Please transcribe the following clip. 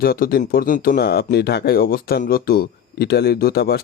যতদিন পর্যন্ত না আপনি ঢাকায় অবস্থানরত ইটালির দূতাবাস।